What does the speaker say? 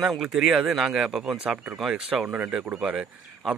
உங்களுக்கு தெரியாது, நாங்கள் அப்பப்போ வந்து சாப்பிட்ருக்கோம், எக்ஸ்ட்ரா 1-2 கொடுப்பாரு.